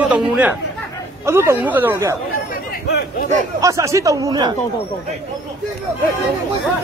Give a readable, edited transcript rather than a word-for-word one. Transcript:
ꯇꯧꯅꯨꯅꯦ꯫ ꯑꯗꯨ ꯇꯧꯅꯨ ꯀꯩꯗꯧꯔꯒꯦ? ꯑꯁ, ꯑꯁꯤ ꯇꯧꯅꯨꯅꯦ꯫